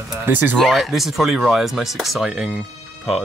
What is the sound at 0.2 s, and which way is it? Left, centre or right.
Speech, right.